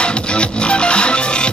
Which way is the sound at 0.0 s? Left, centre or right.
Left.